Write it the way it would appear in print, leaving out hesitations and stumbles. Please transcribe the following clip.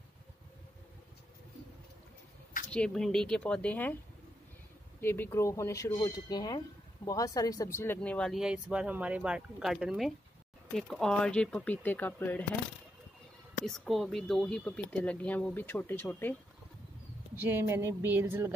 ये भिंडी के पौधे हैं, ये भी ग्रो होने शुरू हो चुके हैं। बहुत सारी सब्जी लगने वाली है इस बार हमारे गार्डन में। एक और ये पपीते का पेड़ है, इसको अभी दो ही पपीते लगे हैं, वो भी छोटे छोटे। ये मैंने बेल्स लगा।